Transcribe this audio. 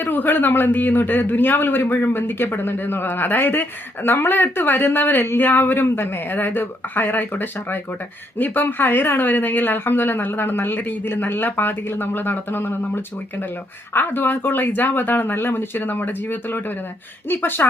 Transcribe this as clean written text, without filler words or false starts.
റൂഹുകൾ നമ്മൾ എന്ത് ചെയ്യുന്നുണ്ട്, ദുനിയാവിൽ വരുമ്പോഴും ബന്ധിക്കപ്പെടുന്നുണ്ട് എന്നുള്ളതാണ്. അതായത് നമ്മളെ അടുത്ത് വരുന്നവരെല്ലാവരും തന്നെ, അതായത് ഹയർ ആയിക്കോട്ടെ ഷർ ആയിക്കോട്ടെ, ഇനിയിപ്പം ഹയറാണ് വരുന്നതെങ്കിൽ അൽഹംദുലില്ലാഹ് നല്ലതാണ്, നല്ല രീതിയിൽ നല്ല പാതയിൽ നമ്മൾ നടത്തണമെന്നാണ് നമ്മൾ ചോദിക്കണ്ടല്ലോ. ആ ദുആക്കുള്ള ഇജാബത്താണ് നല്ല മനുഷ്യർ നമ്മുടെ ജീവിതത്തിലോട്ട് വരുന്നത്. ഇനിയിപ്പോൾ